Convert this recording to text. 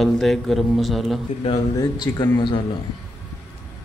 डाल दे गरम मसाला, फिर डाल दे चिकन मसाला।